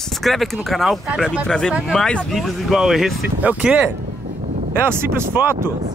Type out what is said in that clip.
Se inscreve aqui no canal pra me trazer mais vídeos igual esse. É o quê? É uma simples foto.